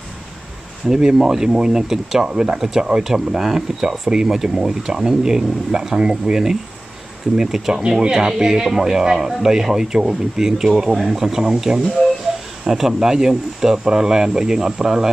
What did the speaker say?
នេះវាមកជាមួយនឹងកញ្ចក់វាដាក់កញ្ចក់ឲ្យធម្មតាកញ្ចក់ free មកជាមួយកញ្ចក់ហ្នឹងយើងដាក់ខាងមុខវានេះគឺមានកញ្ចក់មួយការពារកុំឲ្យដីហុយចូលពីពីងចូលរុំខាងក្នុងអញ្ចឹងហើយធម្មតាយើងទៅប្រើ lens បើយើងអត់ប្រើ lens។